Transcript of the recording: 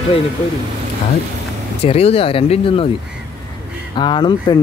ട്രെയിനിൽ പോരും. ആ ചെറിയ 2 മിനിറ്റ് നിന്നാൽ മതി. ആണും പെണ്ണും.